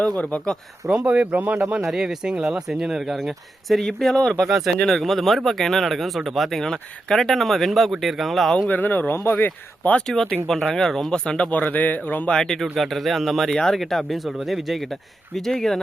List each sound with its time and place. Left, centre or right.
0.2 s speech: left
1.0 s speech: right
1.8 s speech: centre
4.4 s speech: centre
4.8 s speech: centre
6.6 s speech: centre
8.7 s speech: left
10.4 s speech: centre
11.5 s speech: left
12.3 s speech: centre